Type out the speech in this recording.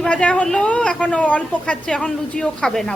ভাজা হলো, এখন ও অল্প খাচ্ছে, এখন লুচিও খাবে না।